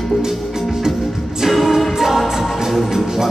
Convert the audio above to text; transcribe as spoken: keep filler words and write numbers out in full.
Two dot. Everyone.